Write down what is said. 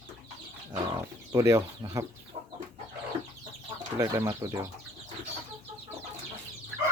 ตัวเดียวนะครับ ตัวแรกได้มาตัวเดียว